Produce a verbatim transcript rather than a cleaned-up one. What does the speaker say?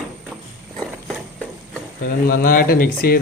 അപ്പോൾ ഇത് നന്നായിട്ട് മിക്സ് ചെയ്ത്.